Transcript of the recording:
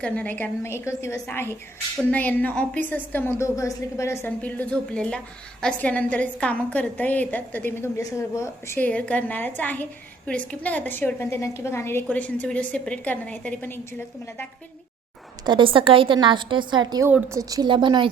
करणार आहे, कारण मग एकच दिवस आहे. पुन्हा यांना ऑफिस असतं, मग दोघं असलं की बरं असतं आणि पिल्लू झोपलेला असल्यानंतरच कामं करता येतात. तर ते मी तुमच्या सर्व शेअर करणारच आहे. व्हिडिओ स्किप न करता शेवटपर्यंत नक्की बघा आणि डेकोरेशनचा व्हिडिओ सेपरेट करणार आहे, तरी पण एक झलक तुम्हाला दाखवेल मी. तर सकाळी तर नाश्त्यासाठी ओटचं चिला बनवायचं.